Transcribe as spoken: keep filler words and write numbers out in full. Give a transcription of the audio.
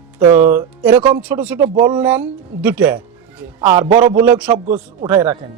তো এরকম ছোট ছোট বল নেন দুটা, আর বড় বলে সব গোছ উঠায় রাখেন।